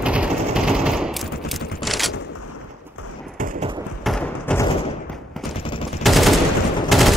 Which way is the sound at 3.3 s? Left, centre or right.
Right.